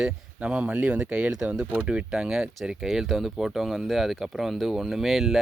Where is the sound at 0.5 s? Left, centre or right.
Centre.